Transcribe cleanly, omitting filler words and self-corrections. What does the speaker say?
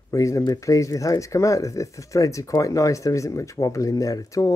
Reasonably pleased with how it's come out. The threads are quite nice, there isn't much wobble in there at all.